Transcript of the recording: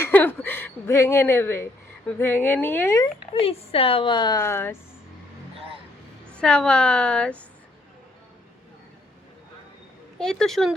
ভেঙে নেবে, ভেঙে নিয়ে ওই সাবাস সাবাস, এই তো সুন্দর।